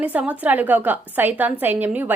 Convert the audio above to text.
కొన్ని సంవత్సరాలుగా ఒక సైతాన్ సైన్యంని.